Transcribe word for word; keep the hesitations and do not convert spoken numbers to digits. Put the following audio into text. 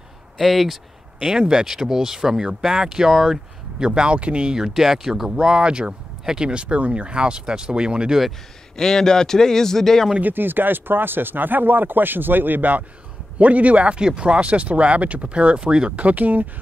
eggs, and vegetables from your backyard, your balcony, your deck, your garage, or heck, even a spare room in your house if that's the way you want to do it. And uh, today is the day I'm gonna get these guys processed. Now, I've had a lot of questions lately about what do you do after you process the rabbit to prepare it for either cooking